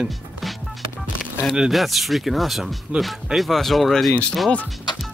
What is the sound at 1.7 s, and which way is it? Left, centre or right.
Speech, centre.